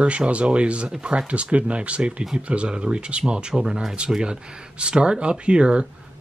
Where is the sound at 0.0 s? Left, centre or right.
Right.